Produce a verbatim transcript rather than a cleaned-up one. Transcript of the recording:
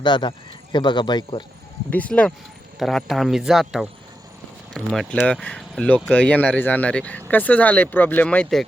दादा हे बघा बाईकवर दिसलं. तर आता आम्ही जात आहोत. म्हटलं लोक येणारे जाणारे. कसं झालंय प्रॉब्लेम माहिती आहे?